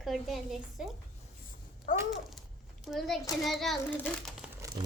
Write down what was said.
Kurdelesi. Bunu da kenara alırım.